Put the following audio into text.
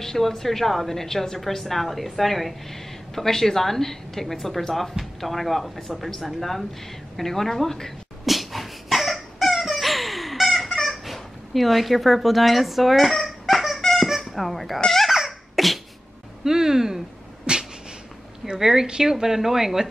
She loves her job and it shows her personality. So anyway, put my shoes on, take my slippers off. Don't want to go out with my slippers, and we're going to go on our walk. You like your purple dinosaur? Oh my gosh. You're very cute, but annoying with